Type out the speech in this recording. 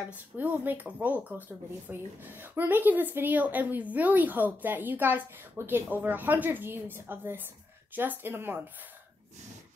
We will make a roller coaster video for you. We're making this video and we really hope that you guys will get over 100 views of this just in a month.